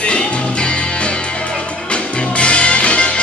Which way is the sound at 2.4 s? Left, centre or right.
Left.